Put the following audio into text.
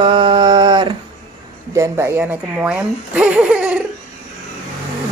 Dan Mbak Yana kementer.